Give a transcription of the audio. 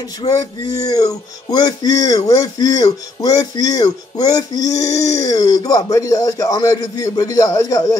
With you, with you, with you, with you, with you. Come on, break it down. Let's go. I'm with you. Break it down. Let's go.